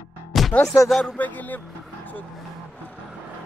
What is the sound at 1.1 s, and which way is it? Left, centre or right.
Speech, left.